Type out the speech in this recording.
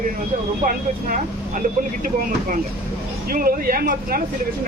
வந்து ரொம்ப அன்பு வச்சுனா அந்த பொண்ணு விட்டு போகாமல் இருப்பாங்க. இவங்களை வந்து ஏமாத்துனால சில விஷயம்.